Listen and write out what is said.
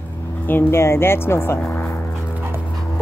And that's no fun.